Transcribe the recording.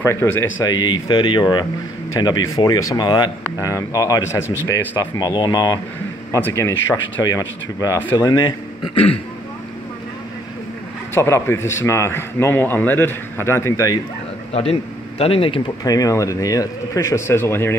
Correct, it was SAE 30 or a 10W40 or something like that. I just had some spare stuff in my lawnmower. Once again, the instructions tell you how much to fill in there. Top it up with some normal unleaded. I don't think they can put premium unleaded in here. I'm pretty sure it says all in here.